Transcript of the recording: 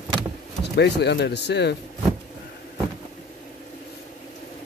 So basically under the sieve,